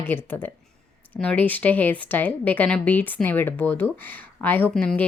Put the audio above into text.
ಆಗಿರ್ತದೆ. ನೋಡಿ, ಇಷ್ಟೇ ಹೇರ್ ಸ್ಟೈಲ್. ಬೇಕಂದರೆ ಬೀಡ್ಸ್ ನೀವು ಇಡ್ಬೋದು. I hope ನಿಮಗೆ.